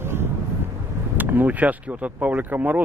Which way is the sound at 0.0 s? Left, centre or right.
Right.